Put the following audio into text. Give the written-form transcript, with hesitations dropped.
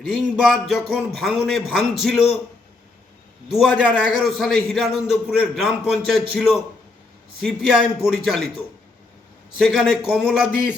রিংবাঁধ যখন ভাঙনে ভাঙছিল, 2011 সালে হিরানন্দপুরের গ্রাম পঞ্চায়েত ছিল সিপিআইএম পরিচালিত। সেখানে কমলাদি